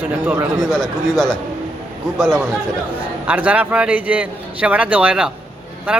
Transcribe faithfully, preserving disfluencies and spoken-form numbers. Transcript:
একটু আপনার খুবই ভালো, খুবই ভালো, খুব ভালো মানুষ এটা। আর যারা আপনার এই যে সেবাটা দেওয়া এরা তারা।